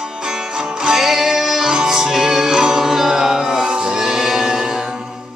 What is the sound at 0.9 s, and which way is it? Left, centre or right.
Music, centre.